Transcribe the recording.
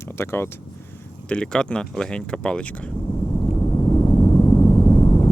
Отака от делікатна, легенька паличка.